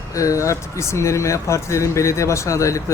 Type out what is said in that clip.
Artık isimlerin veya partilerin belediye başkan adaylıkları.